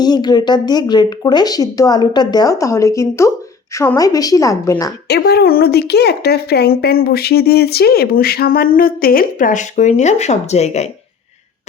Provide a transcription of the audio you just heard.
মিহি গ্রেটার দিয়ে গ্রেট করে সিদ্ধ আলুটা দাও, তাহলে কিন্তু সময় বেশি লাগবে না। এবার অন্যদিকে একটা ফ্রাইং প্যান বসিয়ে দিয়েছি এবং সামান্য তেল ব্রাশ করে নিলাম সব জায়গায়।